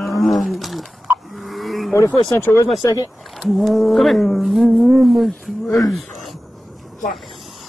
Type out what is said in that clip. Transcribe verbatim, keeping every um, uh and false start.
forty-four Central, where's my second? Come here. Lock.